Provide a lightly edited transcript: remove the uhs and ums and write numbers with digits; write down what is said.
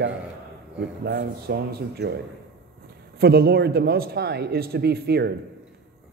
With loud songs of joy. For the Lord, the Most High, is to be feared.